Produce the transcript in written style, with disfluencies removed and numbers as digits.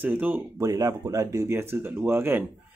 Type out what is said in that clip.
Tu bolehlah, pokok lada biasa kat luar kan.